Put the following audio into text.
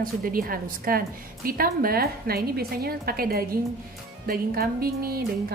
Sudah dihaluskan, ditambah, nah ini biasanya pakai daging kambing nih, daging.